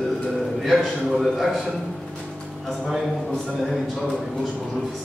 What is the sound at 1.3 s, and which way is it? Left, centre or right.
Speech, centre.